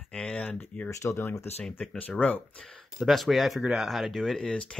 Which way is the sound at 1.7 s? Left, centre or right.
Left.